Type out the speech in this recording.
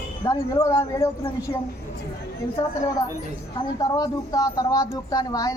దానికి తెలియదా వేడవుతున్న విషయం? తెలుసా తెలియదా? కానీ తర్వాత దూకుతా తర్వాత దూకుతా అని వాయిదా.